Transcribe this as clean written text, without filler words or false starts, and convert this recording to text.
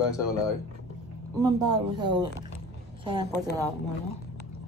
Bagay sa yo la, wi. Mwen pa wè sa yo, sa enpòtan la pou mwen, non.